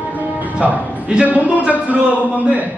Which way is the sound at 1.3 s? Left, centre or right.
Right.